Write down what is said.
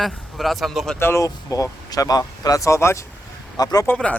Wracam do hotelu, bo trzeba pracować. A propos pracy.